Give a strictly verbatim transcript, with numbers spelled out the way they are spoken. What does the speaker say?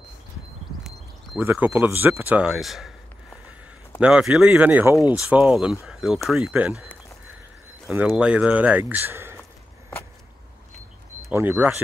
with a couple of zip ties. Now if you leave any holes for them, they'll creep in and they'll lay their eggs on your brassica.